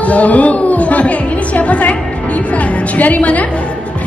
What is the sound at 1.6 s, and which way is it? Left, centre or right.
Speech, left.